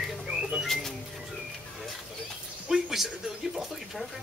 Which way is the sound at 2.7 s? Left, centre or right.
Centre.